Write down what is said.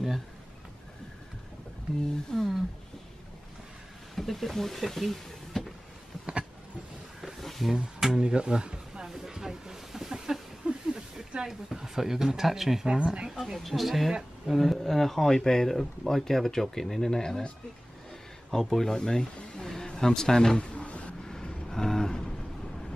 Yeah. Yeah. Mm. A bit more tricky. Yeah, and you got the... I thought you were going to touch me for a minute. Just here. And a high bed. I'd have a job getting in and out of that. Old boy like me. I'm standing.